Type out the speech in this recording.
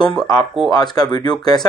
आपको आज का वीडियो कैसा